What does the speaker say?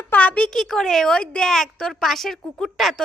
পাবি কি করে? ওই দেখ তোর পাশের কুকুরটা।